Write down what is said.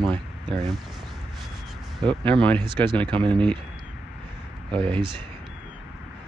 I? There I am. Oh, never mind. This guy's gonna come in and eat. Oh yeah, he's.